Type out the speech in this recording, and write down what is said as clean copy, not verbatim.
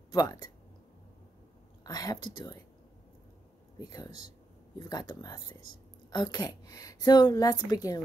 But I have to do it because you've got the message. Okay, so let's begin.